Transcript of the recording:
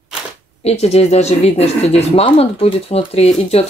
Видите, здесь даже видно, что здесь мамонт будет внутри. Идет